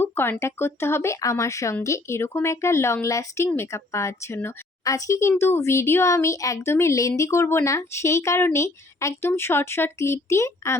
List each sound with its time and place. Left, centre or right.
0.0 s a child's voice: left